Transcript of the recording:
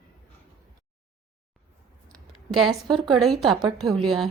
गॅसवर कढई तापत ठेवली आहे.